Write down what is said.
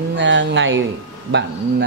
Ngày bạn.